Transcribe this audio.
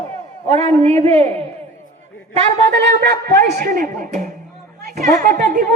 ওরা নেবে, তার বদলে আমরা পয়সা নেব, ফকটে দিব।